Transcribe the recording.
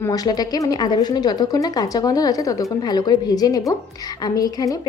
মশলাটাকে মানে আদা রসুনের যতক্ষণ না কাঁচা গন্ধ আছে ততক্ষণ ভালো করে ভেজে নেব। আমি এখানে।